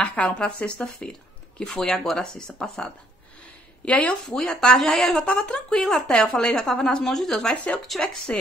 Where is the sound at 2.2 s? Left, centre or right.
Centre.